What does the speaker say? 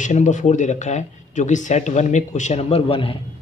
Question number 4 दे रखा है जो कि सेट 1 में क्वेश्चन नंबर 1 है।